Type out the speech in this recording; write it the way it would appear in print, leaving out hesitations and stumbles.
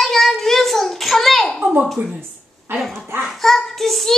Come in. Oh my goodness. I don't want that. Huh, to see.